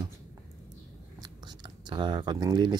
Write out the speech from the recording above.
At saka konting linis.